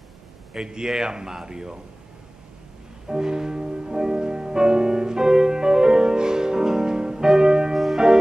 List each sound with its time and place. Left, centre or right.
0.5 s a man's voice: centre
3.1 s music: centre
7.7 s music: centre